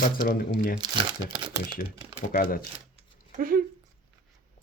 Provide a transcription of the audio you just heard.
Barcelony u mnie. Nie chcę się pokazać.